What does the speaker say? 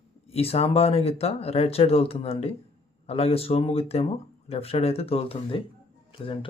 ఈ సాంబా అనే గిత్త రైట్ సైడ్ తోలుతుందండి. అలాగే సోము గిత్త ఏమో లెఫ్ట్ సైడ్ అయితే తోలుతుంది ప్రజెంట్.